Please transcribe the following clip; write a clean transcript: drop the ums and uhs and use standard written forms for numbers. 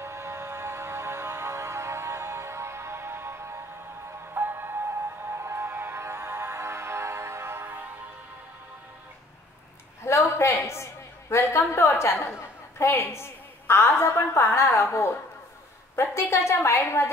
Hello friends, welcome to our channel. Friends, आज आपण पाहणार आहोत प्रत्येकाच्या माइंडमध्ये.